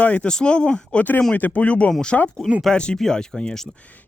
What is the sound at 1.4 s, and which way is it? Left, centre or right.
Speech, left.